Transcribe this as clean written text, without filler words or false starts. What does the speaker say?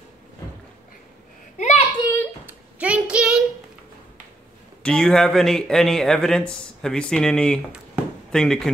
Nothing. Drinking. Do you have any evidence? Have you seen anything to